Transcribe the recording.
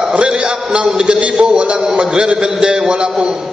Re-react ng negatibo, walang magre-rebelde, wala pong.